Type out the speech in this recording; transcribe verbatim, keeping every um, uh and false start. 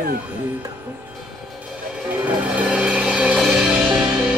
回头。